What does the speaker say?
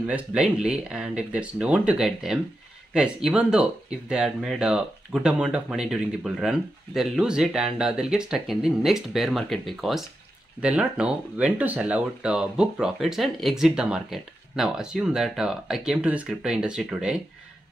Invest blindly, and if there's no one to guide them, guys, even though if they had made a good amount of money during the bull run, they'll lose it and they'll get stuck in the next bear market because they'll not know when to sell out, book profits and exit the market. Now assume that I came to this crypto industry today.